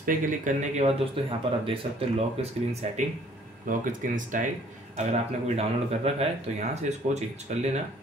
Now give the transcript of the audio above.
इस पर क्लिक करने के बाद दोस्तों यहाँ पर आप देख सकते हो lock screen setting, lock screen style. अगर आपने कोई डाउनलोड कर रखा है तो यहाँ से इसको चेंज कर लेना।